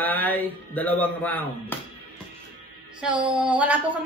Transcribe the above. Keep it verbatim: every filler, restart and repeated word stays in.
Ay dalawang round. So, wala po kami.